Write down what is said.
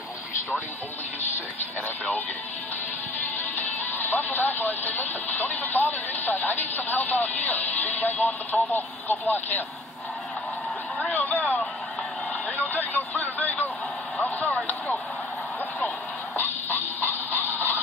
Will be starting only his sixth NFL game. If I'm the tackle, I say, listen, don't even bother inside. I need some help out here. See the guy going to the Pro Bowl? Go block him. It's for real now. Ain't no taking no prisoners. Ain't no. I'm sorry. Let's go. Let's go.